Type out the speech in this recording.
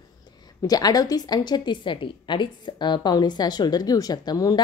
म्हणजे 38 आणि 36साठी 2.5 5.75 शोल्डर घेऊ शकता. मोंढा.